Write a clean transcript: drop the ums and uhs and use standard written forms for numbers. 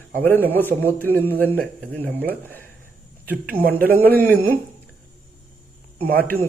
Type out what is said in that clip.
അവരെ നമ്മൾ സമൂഹത്തിൽ നിന്ന് തന്നെ, അത് നമ്മളെ ചുറ്റും മണ്ഡലങ്ങളിൽ നിന്നും മാറ്റി.